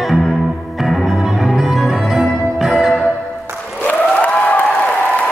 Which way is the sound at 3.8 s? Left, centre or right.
Left.